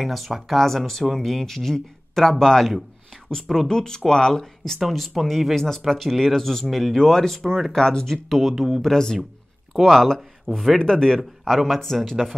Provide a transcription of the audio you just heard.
Na sua casa, no seu ambiente de trabalho. Os produtos Coala estão disponíveis nas prateleiras dos melhores supermercados de todo o Brasil. Coala, o verdadeiro aromatizante da família.